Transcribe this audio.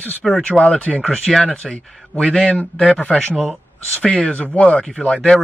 Spirituality and Christianity within their professional spheres of work, if you like, their